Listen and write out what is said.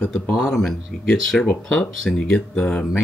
At the bottom, and you get several pups, and you get the